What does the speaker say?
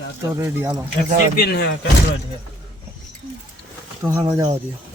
તો રેડી, હાલો. સીપીન હે, એન્ડ્રોઈડ હે. તો હાલો, જવા દો.